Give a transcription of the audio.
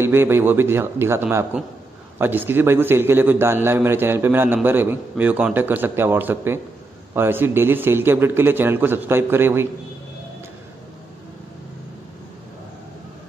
भी है भाई, वो भी दिखाता हूँ मैं आपको। और जिस किसी भाई को सेल के लिए कुछ डालना है मेरे चैनल पे, मेरा नंबर है भाई, मेरे को कांटेक्ट कर सकते हैं व्हाट्सएप पे। और ऐसी डेली सेल के अपडेट के लिए चैनल को सब्सक्राइब करें भाई।